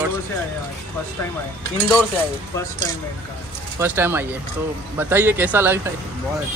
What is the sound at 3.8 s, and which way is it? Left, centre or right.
Speech, centre.